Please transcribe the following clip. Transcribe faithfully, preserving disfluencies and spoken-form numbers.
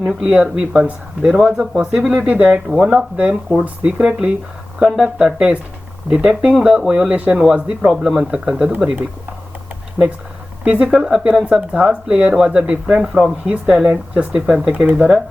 Nuclear weapons. There was a possibility that one of them could secretly conduct a test. Detecting the violation was the problem ಅಂತಕ್ಕಂಥದ್ದು ಬರೀಬೇಕು. Next, physical appearance of jazz player was a different from his talent, justify ಅಂತ ಕೇಳಿದ್ದಾರೆ.